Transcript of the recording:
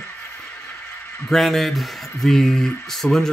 Granted, the cylindrical